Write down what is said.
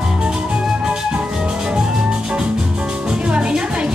では皆さん。